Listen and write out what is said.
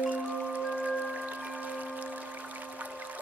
(no speech)